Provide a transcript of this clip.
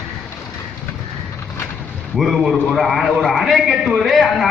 ஒரு ஒரு ஒரு அணை கட்டுவதே அந்த.